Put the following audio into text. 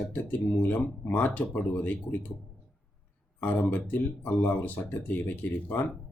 சட்டத்தின் மூலம் மாற்றப்படுவதை குறிக்கும். ஆரம்பத்தில் அல்லாஹ் ஒரு சட்டத்தை இறக்கியிருப்பான்.